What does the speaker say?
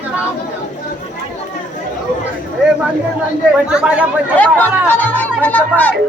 पंचपाळ घ्या, पंचपाळ, पंचपाळ.